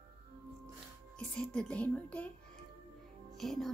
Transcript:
Is it the lane right there? Eh, no.